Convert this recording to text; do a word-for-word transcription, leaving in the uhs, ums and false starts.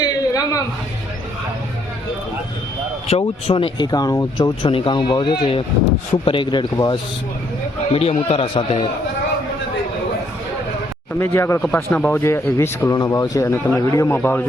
ચૌદસો ને એકાણું, ચૌદસો ને એકાણું ભાવ છે. સુપર એ ગ્રેડ કપાસ, મીડિયમ ઉતારા સાથે. તમે જે આગળ કપાસના ભાવ જોઈએ એ વીસ કિલોનો ભાવ છે અને તમે વિડીયોમાં ભાવ.